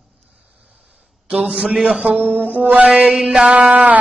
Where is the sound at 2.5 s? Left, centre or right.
Right.